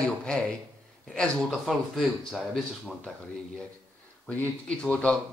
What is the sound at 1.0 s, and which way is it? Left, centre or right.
Speech, centre.